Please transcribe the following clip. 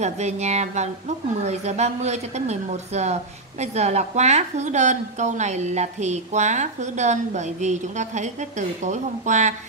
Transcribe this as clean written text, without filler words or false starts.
Trở về nhà vào lúc 10 giờ 30 cho tới 11 giờ. Bây giờ là quá khứ đơn. Câu này là thì quá khứ đơn bởi vì chúng ta thấy cái từ tối hôm qua.